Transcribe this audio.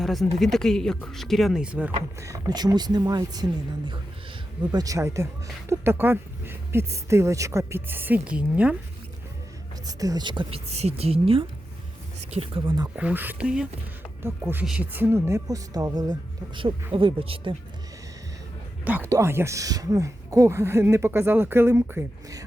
Зараз він такий, як шкіряний зверху. Ну чомусь немає ціни на них. Вибачайте. Тут така підстилочка під сидіння. Підстилочка під сидіння. Скільки вона коштує? Також ще ціну не поставили. Так що, вибачте. Так, то, я ж не показала килимки.